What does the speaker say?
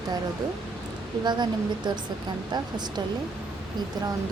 ಇರೋದು. ಇವಾಗ ನಿಮಗೆ ತೋರ್ಸೋಕ್ಕೆ ಅಂತ ಫಸ್ಟಲ್ಲಿ ಈ ಥರ ಒಂದು.